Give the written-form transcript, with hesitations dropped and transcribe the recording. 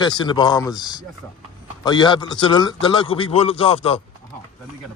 In the Bahamas. Yes, sir. Oh, you have, so the local people are looked after? Uh-huh. Then we get a